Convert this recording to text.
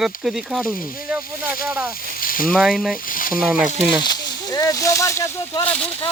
परत कधी काढू मी? व्हिडिओ पुन्हा काढा. नाही नाही, पुन्हा नाही, पुन्हा. ए जो बारक्या जो थोडा धूळ.